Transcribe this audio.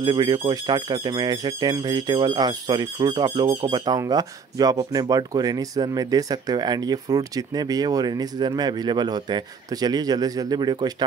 Video को start करते हैं। मैं ऐसे 10 फ्रूट आप लोगों को बताऊंगा जो आप अपने बर्ड को रेनी सीजन में दे सकते हो एंड ये फ्रूट जितने भी है वो रेनी सीजन में अवेलेबल होते हैं। तो चलिए जल्दी से जल्दी वीडियो को स्टार्ट।